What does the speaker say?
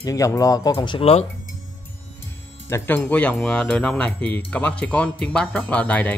Những dòng loa có công suất lớn. Đặc trưng của dòng Denon này thì các bác sẽ có tiếng bass rất là đầy đặn.